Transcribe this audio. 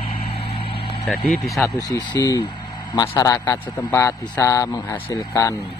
Jadi di satu sisi masyarakat setempat bisa menghasilkan